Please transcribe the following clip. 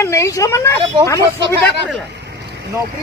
ନେଇଛ ମାନେ ଆମର ସୁବିଧା କରିଲା। ନୌକରି।